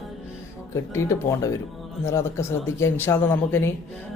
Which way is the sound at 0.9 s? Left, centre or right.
Centre.